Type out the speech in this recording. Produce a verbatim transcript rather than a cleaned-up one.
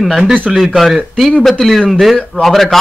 நன்றி சொல்லியிருக்காரு. தீ விபத்திலிருந்து அவரை.